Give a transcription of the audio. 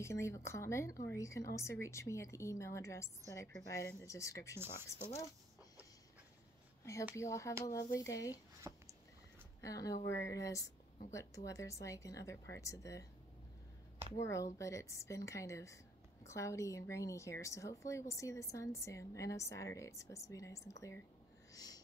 You can leave a comment, or you can also reach me at the email address that I provide in the description box below. I hope you all have a lovely day. I don't know where it is, what the weather's like in other parts of the world, but it's been kind of cloudy and rainy here, so hopefully we'll see the sun soon. I know Saturday it's supposed to be nice and clear.